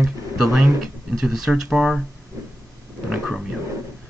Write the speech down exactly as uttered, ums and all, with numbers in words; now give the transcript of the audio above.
The link into the search bar, but on Chromium.